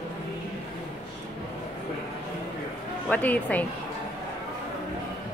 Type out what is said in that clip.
What do you think?